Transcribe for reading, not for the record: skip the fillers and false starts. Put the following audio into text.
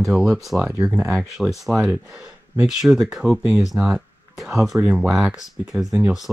Into a Lipslide, you're going to actually slide it. Make sure the coping is not covered in wax, because then you'll slip.